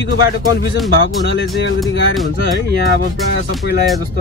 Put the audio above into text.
को बाटो कन्फ्युजन भएको हुनाले चाहिँ अलिकति गाह्रो हुन्छ है। यहाँ अब प्रायः सबैलाई जस्तो।